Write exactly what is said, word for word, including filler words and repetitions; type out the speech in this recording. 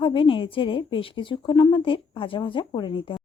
ভাবে নেড়ে চেড়ে বেশ কিছুক্ষণ আমাদের ভাজা ভাজা করে নিতে হবে।